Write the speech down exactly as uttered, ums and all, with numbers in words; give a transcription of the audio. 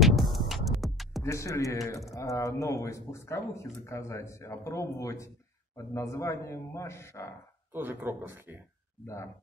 Решили а, новые спусковухи заказать, опробовать под названием Маша. Тоже кроковские. Да.